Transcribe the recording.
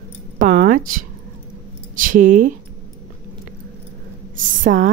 5, 6, 7।